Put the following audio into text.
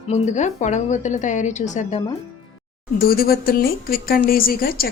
ముందుగా పొడవు ఒత్తుల తయారీ చూసేద్దామా? దూది ఒత్తుల్ని క్విక్ అండ్ ఈజీగా.